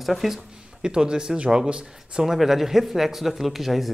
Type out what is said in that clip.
Extrafísico, e todos esses jogos são, na verdade, reflexo daquilo que já existe.